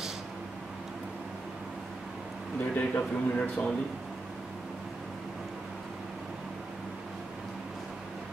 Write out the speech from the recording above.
They take a few minutes only.